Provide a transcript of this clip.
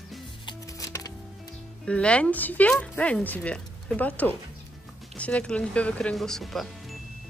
Lędźwie? Lędźwie. Chyba tu. Odcinek lędźwiowy kręgosłupa.